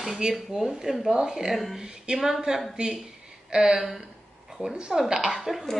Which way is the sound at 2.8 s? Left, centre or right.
Right.